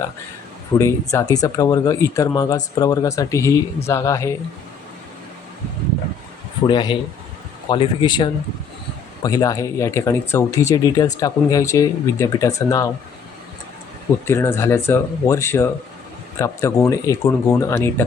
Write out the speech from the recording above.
पुढे जातीचा प्रवर्ग, इतर मागास प्रवर्गासाठी ही जागा आहे. पुढे आहे क्वालिफिकेशन. पहिलं आहे या ठिकाणी चौथीचे डिटेल्स टाकून घ्यायचे, विद्यापीठाचं नाव, उत्तीर्ण झाल्याचं वर्ष, प्राप्त गुण, एकूण गुण आणि.